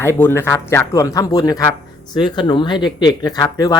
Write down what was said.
ายบุญนะครับ อยากร่วมทำบุญนะครับ ซื้อขนมให้เด็กๆนะครับ หรือว่า